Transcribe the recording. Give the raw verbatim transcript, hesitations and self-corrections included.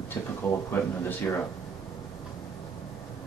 Typical equipment of this era.